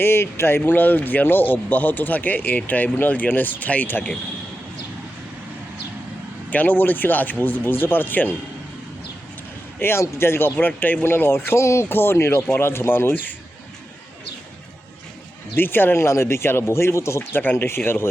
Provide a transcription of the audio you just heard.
এই ট্রাইব্যুনাল যেন অব্যাহত থাকে, এই ট্রাইব্যুনাল যেন স্থায়ী থাকে। কেন বলেছিল আজ বুঝতে পারছেন? এই আন্তর্জাতিক অপরাধ ট্রাইব্যুনাল অসংখ্য নিরপরাধ মানুষ বিচারের নামে বিচার বহির্ভূত হত্যাকাণ্ডের শিকার হয়ে।